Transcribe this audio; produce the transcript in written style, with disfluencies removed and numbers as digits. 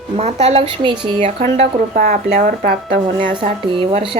माता लक्ष्मीची अखंड कृपा आपल्यावर प्राप्त होण्यासाठी वर्षा.